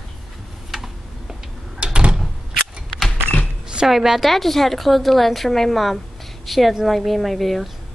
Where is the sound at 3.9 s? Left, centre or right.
Centre.